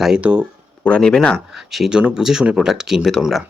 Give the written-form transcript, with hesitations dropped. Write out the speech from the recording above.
তাই তো ওরা নেবে না, সেই জন্য বুঝে শুনে প্রোডাক্ট কিনবে তোমরা।